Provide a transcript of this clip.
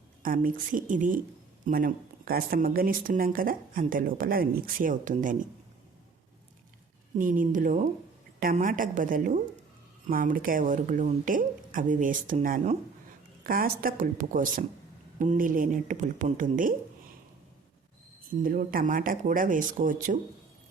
ఆ మిక్సీ ఇది మనం కాస్త మగ్గనిస్తున్నాం కదా, అంత లోపల అది మిక్సీ అవుతుందని. నేను ఇందులో టమాటాకు బదులు మామిడికాయ వరుగులు ఉంటే అవి వేస్తున్నాను. కాస్త పులుపు కోసం, ఉండి లేనట్టు పులుపు ఉంటుంది. ఇందులో టమాటా కూడా వేసుకోవచ్చు.